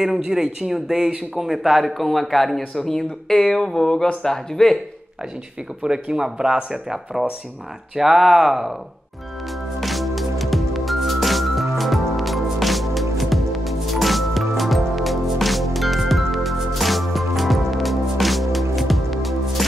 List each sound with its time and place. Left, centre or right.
0.2 s a man's voice: centre
5.8 s speech: right; by 8.7 s centre
9.8 s music: centre